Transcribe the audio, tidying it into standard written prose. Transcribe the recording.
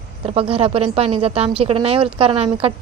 तर घरापर्यंत पाणी जातं. आमच्या इकडे नाही होत, कारण आम्ही.